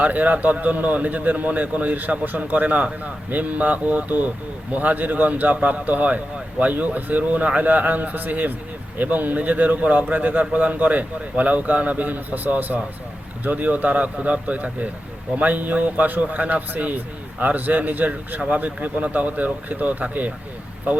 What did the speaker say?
আর এরা তজ্জন্য নিজেদের মনে কোনো ঈর্ষা পোষণ করে না। মিম্মা উতু, মুহাজিরগণ যা প্রাপ্ত হয়। ওয়ায়ুসিরুনা আলা আনফুসিহিম, এবং নিজেদের উপর অগ্রাধিকার প্রদান করে। ওয়ালাউ কানা বিহিম খাসাসা, যদিও তারা ক্ষুধার্তই থাকে। ওমাইয়ুকা শুহহা নাফসিহি, আর যে নিজের স্বাভাবিক কৃপণতা হতে রক্ষিত থাকে।